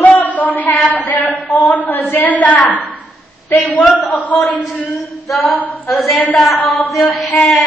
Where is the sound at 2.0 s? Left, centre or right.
Left.